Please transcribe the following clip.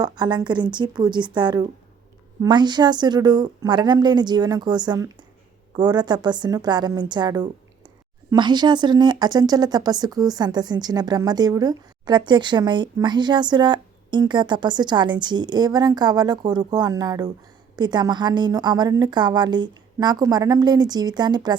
అలంకరించి పూజిస్తారు. మహిషాసురుడు మరణం లేని జీవనం కోసం ఘోర తపస్సును ప్రారంభించాడు. మహిషాసురుని అచంచల తపస్సుకు సంతసించిన బ్రహ్మదేవుడు ప్రత్యక్షమై, మహిషాసుర, ఇంకా తపస్సు చాలించి ఏ వరం కావాలో కోరుకో అన్నాడు. పితామహ, నేను అమరుణ్ణి కావాలి. నాకు మరణం లేని జీవితాన్ని.